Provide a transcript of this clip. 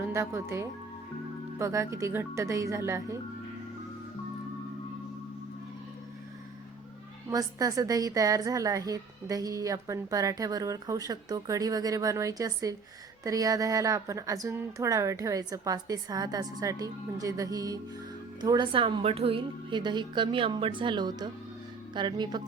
दाखवते. बघा किती घट्ट दही झालं आहे. मस्त असं दही तयार झालं आहे. दही आपण पराठ्याबरोबर खाऊ शकतो. कढी वगैरे बनवायची असेल तर या दह्याला आपण अजून थोडा वेळ ठेवायचं 5 ते 6 तासासाठी, म्हणजे दही थोडंसं आंबट होईल. हे दही कमी आंबट झालं होतं कारण मी फक्त